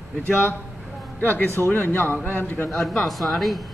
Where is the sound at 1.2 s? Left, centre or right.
Left.